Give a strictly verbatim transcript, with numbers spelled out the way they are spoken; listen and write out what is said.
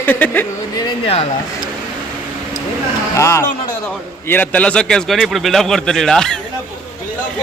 నేనేం చేయాలా? ఆ, ఈయన తెల్ల సొక్కేసుకొని ఇప్పుడు బిల్డప్ కొడుతున్నాడు.